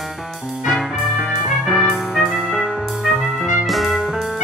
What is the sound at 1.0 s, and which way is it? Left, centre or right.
Trumpet, centre.